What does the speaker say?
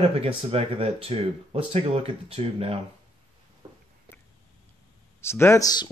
Up against the back of that tube. Let's take a look at the tube now. So that's